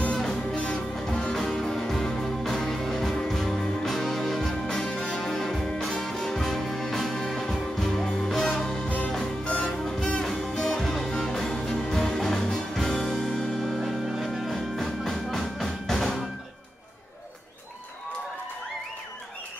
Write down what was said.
(no speech)